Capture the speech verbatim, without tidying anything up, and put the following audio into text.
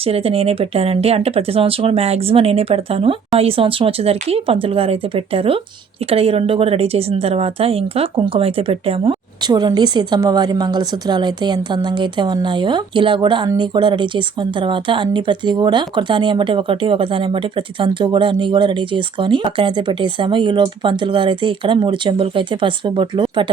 Year అయితే నేనే పెట్టానండి. అంటే ప్రతి సంవత్సరం కూడా మాక్సిమం నేనే పెడతాను. ఈ సంవత్సరం వచ్చేసరికి పంతులు గారు అయితే పెట్టారు. ఇక్కడ ఈ రెండు కూడా రెడీ చేసిన తర్వాత ఇంకా కుంకుమ అయితే పెట్టాము. చూడండి, సీతమ్మ వారి మంగళసూత్రాలు అయితే ఎంత అందంగా అయితే ఉన్నాయో. ఇలా కూడా అన్ని కూడా రెడీ చేసుకున్న తర్వాత అన్ని ప్రతి కూడా ఒకదాని ఎమ్మటి ఒకటి, ఒకదాని ఎమ్మటి ప్రతి తంతు కూడా అన్ని కూడా రెడీ చేసుకొని పక్కనైతే పెట్టేసాము. ఈ లోపు పంతులు గారు అయితే ఇక్కడ మూడు చెంబులకైతే పసుపు బొట్లు పట్ట.